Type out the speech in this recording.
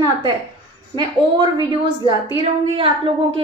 आता है। मैं और वीडियोस लाती रहूंगी आप लोगों के।